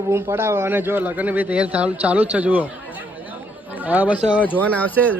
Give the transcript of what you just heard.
બૂમ પડાવે. અને જો લગ્નની બી તૈયાર ચાલુ જ છે, જુઓ. હા, બસ હવે જોવાન આવશે.